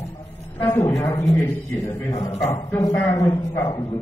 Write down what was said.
但是我觉得他音乐写得非常的棒，所以我们大概会听到五个。